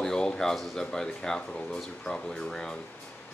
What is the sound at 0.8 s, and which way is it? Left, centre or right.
Speech, centre.